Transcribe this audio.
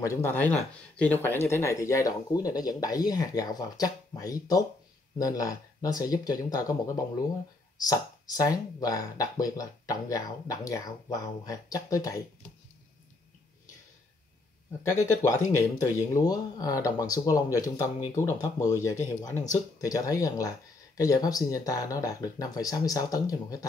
Mà chúng ta thấy là khi nó khỏe như thế này thì giai đoạn cuối này nó vẫn đẩy hạt gạo vào chắc mẩy tốt, nên là nó sẽ giúp cho chúng ta có một cái bông lúa sạch, sáng và đặc biệt là trọng gạo, đặng gạo vào hạt chắc tới cậy. Các cái kết quả thí nghiệm từ diện lúa đồng bằng sông Cửu Long và Trung tâm Nghiên cứu Đồng Tháp 10 về cái hiệu quả năng suất thì cho thấy rằng là cái giải pháp Syngenta nó đạt được 5,66 tấn trên 1 hecta.